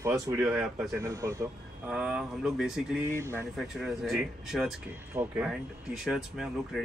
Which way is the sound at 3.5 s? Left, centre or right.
Centre.